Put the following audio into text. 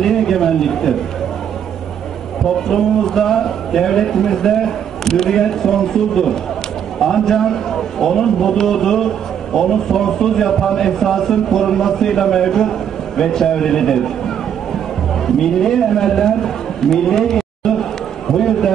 Egemenliktir. Toplumumuzda, devletimizde hürriyet sonsuzdur. Ancak onun hududu, onu sonsuz yapan esasın korunmasıyla mevcut ve çevrilidir. Milli emeller, milli bu yüzden.